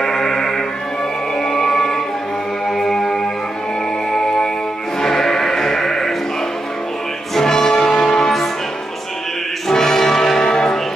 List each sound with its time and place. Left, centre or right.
0.0 s music: centre
7.3 s music: centre
7.9 s church bell: centre
9.7 s brass instrument: centre